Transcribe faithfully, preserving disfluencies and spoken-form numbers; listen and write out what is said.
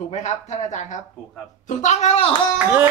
ถูกไหมครับท่านอาจารย์ครับ ถูกครับ ถูกต้องครับโอ้โห